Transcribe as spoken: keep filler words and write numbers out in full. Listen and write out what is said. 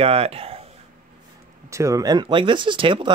Got two of them, and like this is tabletop.